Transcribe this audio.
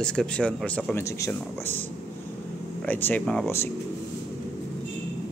Description or sa comment section mga boss. Ride safe mga bossing.